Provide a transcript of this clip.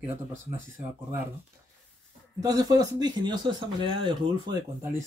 Que la otra persona sí se va a acordar, ¿no? Entonces fue bastante ingenioso esa manera de Rulfo de contar la